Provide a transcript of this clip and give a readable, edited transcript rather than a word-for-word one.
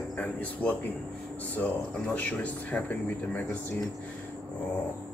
And it's working. So I'm not sure it's happened with the magazine or.